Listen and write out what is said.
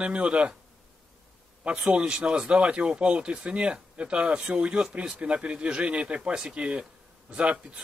Меда подсолнечного сдавать его по этой цене, это все уйдет, в принципе, на передвижение этой пасеки за